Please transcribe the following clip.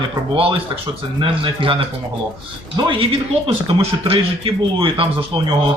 Пробувались, так що це нефіга не помогло. Ну і він хлопнувся, тому що три житті було, і там зайшло в нього.